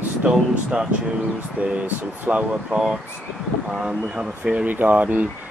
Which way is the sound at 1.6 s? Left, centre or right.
Right.